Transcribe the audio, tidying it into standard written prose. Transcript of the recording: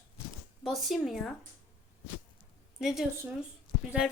Basayım ya. Ne diyorsunuz? Güzel.